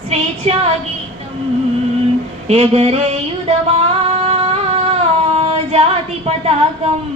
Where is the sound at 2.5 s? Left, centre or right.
Right.